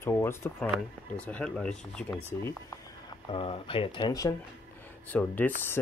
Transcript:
Towards the front, there's a headlight, as you can see. Pay attention. So this